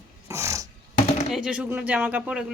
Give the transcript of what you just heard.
এই যে শুকনো জামা কাপড় এগুলো।